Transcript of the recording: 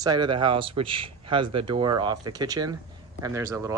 Side of the house, which has the door off the kitchen, and there's a little